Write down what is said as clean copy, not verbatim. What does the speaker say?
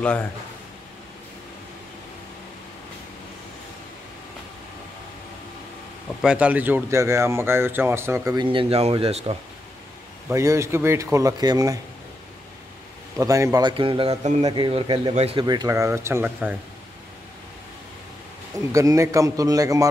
है। और 45 जोड़ दिया गया। मकाई चौमासे में कभी इंजन जाम हो जाए इसका। भाइयों इसके वेट खोल रखे हमने, पता नहीं बड़ा क्यों नहीं लगाता। मैंने कई बार कह लिया भाई इसके वेट लगा दो, अच्छा नहीं लगता है। गन्ने कम तुलने के मारे।